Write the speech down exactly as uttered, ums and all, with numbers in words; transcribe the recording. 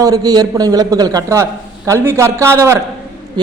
ஏற்படும் இழப்புகள். கற்றா கல்வி கற்காதவர்.